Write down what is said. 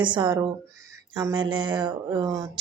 ಸಾರು, ಆಮೇಲೆ.